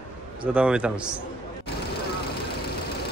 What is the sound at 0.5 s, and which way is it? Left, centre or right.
Speech, centre.